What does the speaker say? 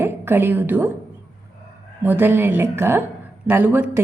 ಕಳೆಯುವುದು. ಮೊದಲನೇ ಲೆಕ್ಕ 45.